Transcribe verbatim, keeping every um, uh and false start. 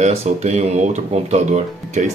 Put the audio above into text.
S ou tem um outro computador que quer.